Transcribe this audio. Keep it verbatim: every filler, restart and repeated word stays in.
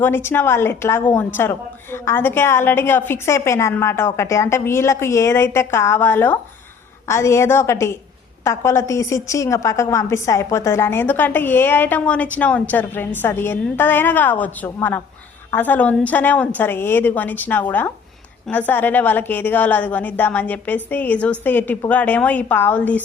కొనిచ్చినా వాళ్ళు ఎట్లాగో ఉంచరు. అందుకే ఆల్రెడీ ఫిక్స్ అయిపోయినా అనమాట ఒకటి. అంటే వీళ్ళకు ఏదైతే కావాలో అది ఏదో ఒకటి తక్కువలో తీసిచ్చి ఇంకా పక్కకు పంపిస్తే అయిపోతుంది అని. ఎందుకంటే ఏ ఐటెం కొనిచ్చినా ఉంచరు ఫ్రెండ్స్, అది ఎంతదైనా కావచ్చు, మనం అసలు ఉంచనే ఉంచరు ఏది కొనిచ్చినా కూడా. ఇంకా సరేలే వాళ్ళకి ఏది కావాలో అది కొనిద్దామని చెప్పేసి చూస్తే ఈ టిప్పుగాడేమో ఈ పావులు తీసు.